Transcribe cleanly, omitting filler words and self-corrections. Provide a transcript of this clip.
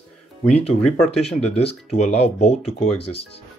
We need to repartition the disk to allow both to coexist.